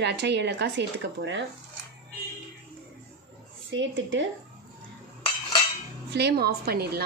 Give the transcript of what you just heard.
திராட்சை, ஏலக்காய் சேர்த்துக்க போகிறேன். சேர்த்துட்டு ஃப்ளேம் ஆஃப் பண்ணிடலாம்.